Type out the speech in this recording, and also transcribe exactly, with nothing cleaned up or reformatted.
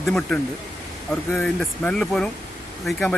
ബുദ്ധിമുട്ടുണ്ട്. അവർക്ക് ഇതിന്റെ സ്മെല്ല് പോലും സഹിക്കാൻ.